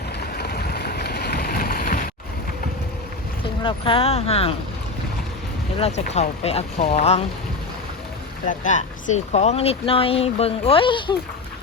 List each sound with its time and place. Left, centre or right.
0.3 s a sound: left
3.6 s speech: left
5.8 s speech: left
8.4 s speech: left